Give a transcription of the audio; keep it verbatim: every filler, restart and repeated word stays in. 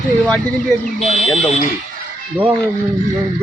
வண்டிக்கிட்டு எடுத்துட்டு போகணும். எந்த ஊர்?